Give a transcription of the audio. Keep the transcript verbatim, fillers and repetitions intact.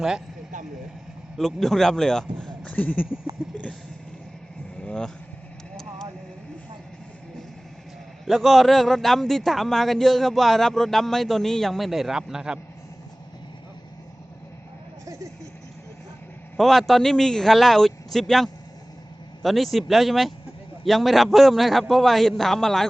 แล้ว ลุกยกดำเลยเหรอ เออ แล้วก็เรื่องรถดำที่ถามมากันเยอะครับว่ารับรถดำไหมตัวนี้ยังไม่ได้รับนะครับ เพราะว่าตอนนี้มีกี่คันแล้วสิบยัง ตอนนี้สิบแล้วใช่ไหม ยังไม่รับเพิ่มนะครับ เพราะว่าเห็นถามมาหลาย